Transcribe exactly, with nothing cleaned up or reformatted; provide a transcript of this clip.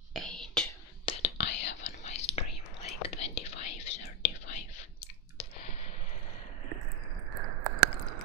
Age that I have on my stream, like twenty-five, thirty-five.